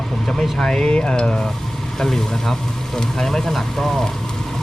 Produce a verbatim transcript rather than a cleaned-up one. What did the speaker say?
ผมจะไม่ใช้เอ่อตะหลิวนะครับ ส่วนใครไม่ถนัดก็